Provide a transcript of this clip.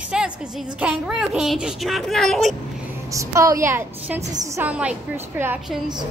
Sense, because he's a kangaroo, can he just jump normally? Oh yeah, since this is on like Bruce Productions.